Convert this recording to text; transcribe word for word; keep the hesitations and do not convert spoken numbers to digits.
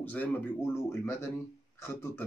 زي ما بيقولوا المدني خطة.